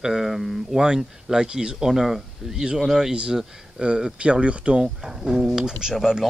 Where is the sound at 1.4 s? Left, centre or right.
Right.